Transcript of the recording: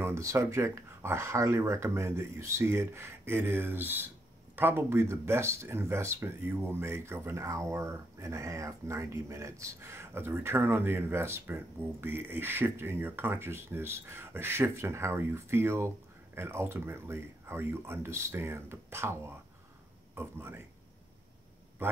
On the subject, I highly recommend that you see it. It is probably the best investment you will make of an hour and a half, 90 minutes. The return on the investment will be a shift in your consciousness, a shift in how you feel, and ultimately how you understand the power of money.